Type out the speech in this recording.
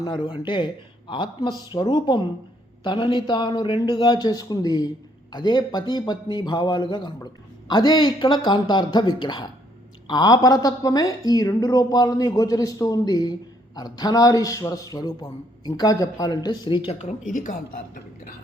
అన్నారు. అంటే ఆత్మస్వరూపం తనని తాను రెండుగా చేసుకుంది. అదే పతి పత్ని భావాలుగా కనబడుతుంది. అదే ఇక్కడ కాంతార్థ విగ్రహ. ఆ పరతత్వమే ఈ రెండు రూపాలని గోచరిస్తూ ఉంది. అర్ధనారీశ్వర స్వరూపం. ఇంకా చెప్పాలంటే శ్రీచక్రం. ఇది కాంతార్థ విగ్రహ.